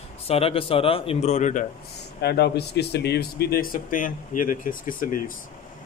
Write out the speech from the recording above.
सारा का सारा एम्ब्रॉयडर्ड है। एंड आप इसकी स्लीव्स भी देख सकते हैं, ये देखिए इसकी स्लीव्स।